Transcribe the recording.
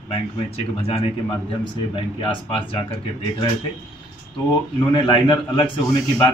Bank में check भजाने के माध्यम से बैंक के आसपास जाकर के देख रहे थे, तो इन्होंने लाइनर अलग से होने की बात।